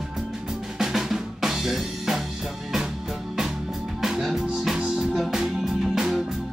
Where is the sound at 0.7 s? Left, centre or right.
Centre.